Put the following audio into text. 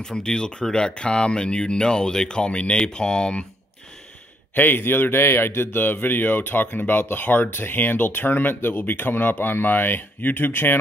From dieselcrew.com, and you know they call me Napalm. Hey, the other day I did the video talking about the hard to handle tournament that will be coming up on my YouTube channel.